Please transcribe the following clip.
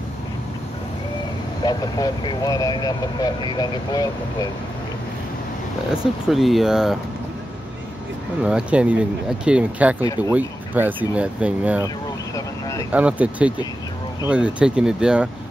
Delta 431, I number for 800 Boylston, please. That's a pretty, I don't know, I can't even calculate the weight capacity in that thing now. I don't know if they're taking, I don't know if they're taking it down.